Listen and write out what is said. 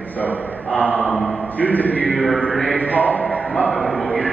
So, students, if your name's called, come up and we will give